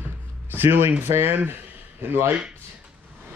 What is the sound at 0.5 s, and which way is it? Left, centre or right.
Speech, right.